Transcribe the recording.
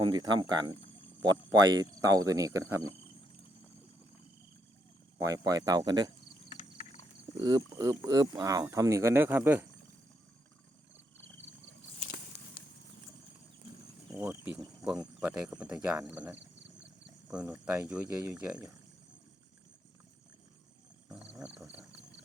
ผมสิทำการปลดปล่อยเต่าตัวนี้กันครับนี่ ปล่อยเต่ากันเด้อ อึบอึบอึบอ้าวทำนี่กันเด้อครับเด้อ โอ้ยปิงเบิ่งปะไดก็เป็นตะยานบัดนั้น เบิ่งดูไตยุ่ยเยอะยุ่ยเยอะอยู่ อ๋อตัว